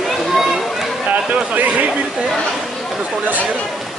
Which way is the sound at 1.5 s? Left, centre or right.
Right.